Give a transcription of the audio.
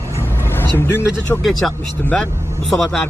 Şimdi dün gece çok geç yatmıştım ben. Bu sabah da